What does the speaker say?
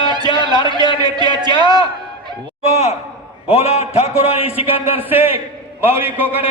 लाडक्या नेत्याच्या बोला ठाकूर आणि सिकंदर शेख, माऊली कोकडे.